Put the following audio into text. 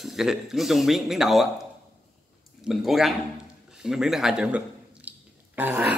Nói chung miếng đầu á mình cố gắng, miếng thứ hai chịu không được.